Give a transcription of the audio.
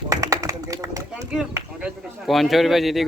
500 રૂપિયા જીતી.